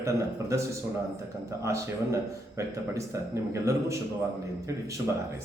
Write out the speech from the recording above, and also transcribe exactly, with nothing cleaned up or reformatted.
ಪ್ರದರ್ಶಿಸೋಣ ಅಂತಕ್ಕಂಥ ಆಶಯವನ್ನು ವ್ಯಕ್ತಪಡಿಸ್ತಾ ನಿಮಗೆಲ್ಲರಿಗೂ ಶುಭವಾಗಲಿ ಅಂತೇಳಿ ಶುಭ ಹಾರೈಸ್ತೇನೆ.